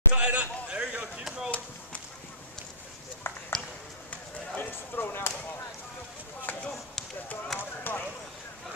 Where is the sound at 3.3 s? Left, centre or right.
Left.